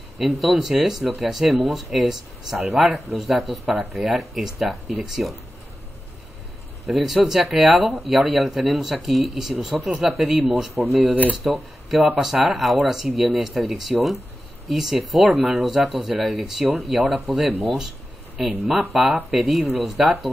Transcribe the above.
Entonces lo que hacemos es salvar los datos para crear esta dirección. La dirección se ha creado y ahora ya la tenemos aquí, y si nosotros la pedimos por medio de esto, ¿qué va a pasar? Ahora sí viene esta dirección y se forman los datos de la dirección, y ahora podemos en mapa pedir los datos.